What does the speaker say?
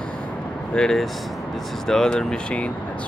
There it is. This is the other machine.